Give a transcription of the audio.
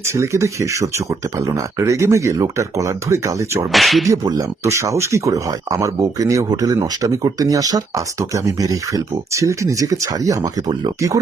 ছেলেকে দেখে সহ্য করতে পারল না। রেগে মেগে লোকটার কলার ধরে গালে চড় বসিয়ে দিয়ে বললাম, তো সাহস কি করে হয় আমার বউকে নিয়ে হোটেলে নষ্টামি করতে নিয়ে আসার? আজ তোকে আমি মেরেই ফেলবো। ছেলেটি নিজেকে ছাড়িয়ে আমাকে বলল, কি করে?